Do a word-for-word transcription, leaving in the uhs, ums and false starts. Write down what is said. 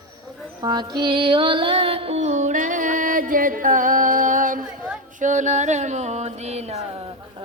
পাখি হলে উড়ে যেতাম সোনার মদিনা।